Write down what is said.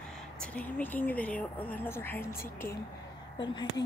Today I'm making a video of another hide and seek game, but I'm hiding.